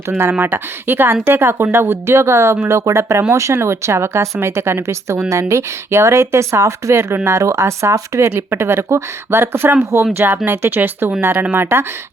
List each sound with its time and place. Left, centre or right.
0.2 s speech: right